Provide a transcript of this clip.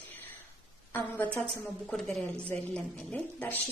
Am învățat să mă bucur de realizările mele, dar și